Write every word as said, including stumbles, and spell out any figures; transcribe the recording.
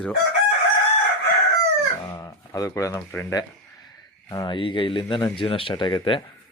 ಅದು ಕೂಡ ನಮ್ಮ ಫ್ರೆಂಡೇ. ಈಗ ಇಲ್ಲಿಂದ ನನ್ನ ಜೀವನ ಸ್ಟಾರ್ಟ್ ಆಗುತ್ತೆ.